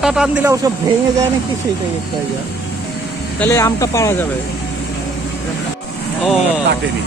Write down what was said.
টান দিলে ওসব ভেঙে যায় নাকি, সেইটাই একটা ইয়া। তাহলে আমটা পাওয়া যাবে। ও। কাটেনি।